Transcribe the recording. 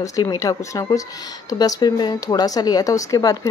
उसलिए मीठा कुछ ना कुछ। तो बस फिर मैंने थोड़ा सा लिया था। उसके बाद फिर।